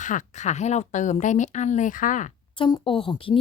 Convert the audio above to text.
ผักค่ะให้เราเติมได้ไม่อั้นเลยค่ะส้มโอของที่